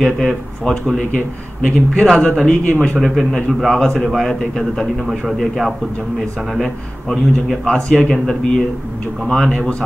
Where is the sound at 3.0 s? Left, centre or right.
Centre.